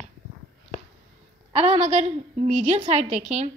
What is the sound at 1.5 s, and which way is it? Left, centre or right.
A woman's voice, right.